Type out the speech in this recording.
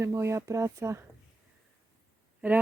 Moja praca.